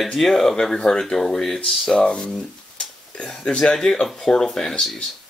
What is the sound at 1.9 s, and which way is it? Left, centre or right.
Speech, centre.